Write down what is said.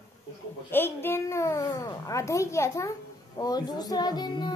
एक दिन आधा ही किया था और दूसरा दिन।